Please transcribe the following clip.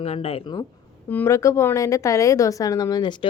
ഉണ്ടായിരുന്നു. ഉംറക്ക് പോണതിന്റെ തലേ ദിവസമാണ് നമ്മൾ നെസ്റ്റോ.